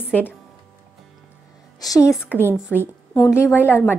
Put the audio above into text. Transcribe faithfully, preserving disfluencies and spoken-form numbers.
Said she is screen free only while her mother.